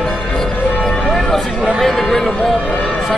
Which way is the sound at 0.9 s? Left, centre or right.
Centre.